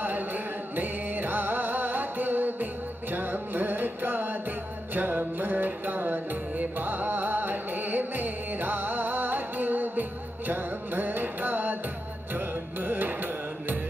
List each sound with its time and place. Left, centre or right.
0.0 s music: right